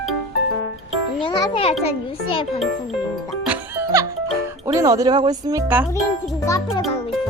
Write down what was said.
안녕하세요. 전 유씨의 방송입니다. 우리는 어디를 가고 있습니까? 우리는 지금 카페를 가고 있어요.